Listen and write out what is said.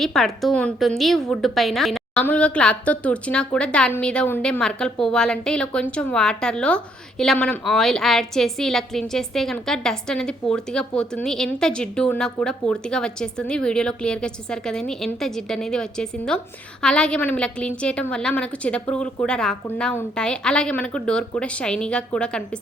పడుతూ ఉంటుంది వుడ్ పైన. మామూలుగా క్లాత్తో తుడిచినా కూడా దాని మీద ఉండే మరకలు పోవాలంటే ఇలా కొంచెం వాటర్లో ఇలా మనం ఆయిల్ యాడ్ చేసి ఇలా క్లీన్ చేస్తే కనుక డస్ట్ అనేది పూర్తిగా పోతుంది. ఎంత జిడ్డు ఉన్నా కూడా పూర్తిగా వచ్చేస్తుంది. వీడియోలో క్లియర్గా చూసారు కదండి ఎంత జిడ్డు అనేది వచ్చేసిందో. అలాగే మనం ఇలా క్లీన్ చేయటం వల్ల మనకు చెదపురుగులు కూడా రాకుండా ఉంటాయి. అలాగే మనకు డోర్ కూడా షైనీగా కూడా కనిపిస్తుంది.